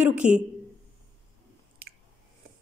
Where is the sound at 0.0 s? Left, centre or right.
Centre.